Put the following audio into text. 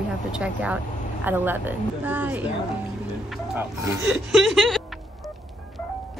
We have to check out at 11. Bye, Airbnb. Oh.